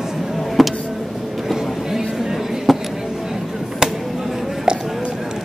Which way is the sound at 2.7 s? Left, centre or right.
Centre.